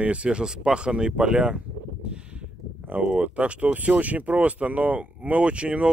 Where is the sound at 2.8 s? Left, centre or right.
Right.